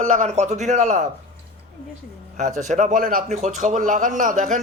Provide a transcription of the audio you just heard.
লাগান, কতদিনের আলাপ? বেশি দিন। হ্যাঁ, আচ্ছা সেটা বলেন, আপনি খোঁজ খবর লাগান না, দেখেন।